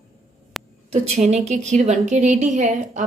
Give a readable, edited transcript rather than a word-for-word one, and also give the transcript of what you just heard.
तो छेने की खीर बनके रेडी है।